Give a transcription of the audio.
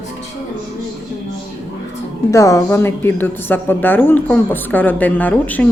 Воскресенье ми підемо на Да, вони підуть за подарунком, бо скоро день народження.